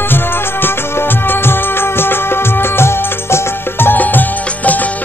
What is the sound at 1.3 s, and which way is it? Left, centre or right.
Music of bollywood, left.